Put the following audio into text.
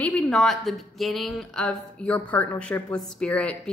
Maybe not the beginning of your partnership with spirit,